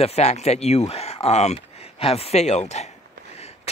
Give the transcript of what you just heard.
The fact that you have failed.